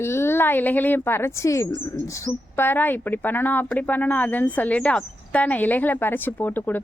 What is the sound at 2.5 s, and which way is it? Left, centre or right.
A woman's voice, left.